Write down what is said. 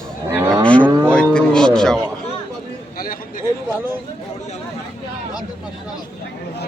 135 চাওয়া।